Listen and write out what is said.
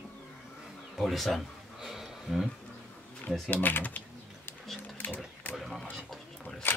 Pole sana. Nasikia mama. Pole, pole mama. Pole sana.